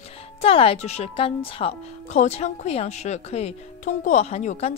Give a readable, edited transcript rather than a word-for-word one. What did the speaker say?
再来就是甘草，口腔溃疡时可以通过含有甘